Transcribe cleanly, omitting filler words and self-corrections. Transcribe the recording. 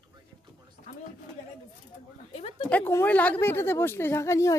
কোমরে লাগবে এটাতে বসলে, ঝাঁকানি হয়।